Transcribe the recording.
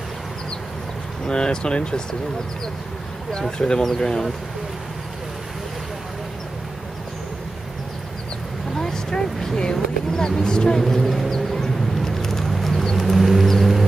No, it's not interested, is it? So we throw them on the ground. Can I stroke you? Will you let me stroke you?